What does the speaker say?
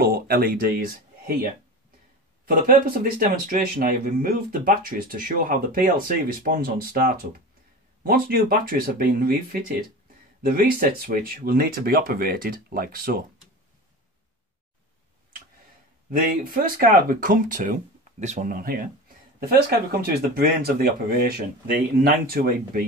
LEDs here. For the purpose of this demonstration, I have removed the batteries to show how the PLC responds on startup. Once new batteries have been refitted, the reset switch will need to be operated like so. The first card we come to, this one on here, the first card we come to is the brains of the operation, the 928B